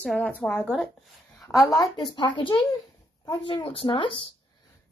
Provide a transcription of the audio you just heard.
So that's why I got it. I like this packaging. Packaging looks nice.